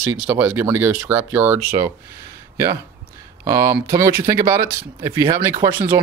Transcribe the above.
Seat and stuff like that. It's getting ready to go scrapyard. So yeah. Tell me what you think about it. If you have any questions on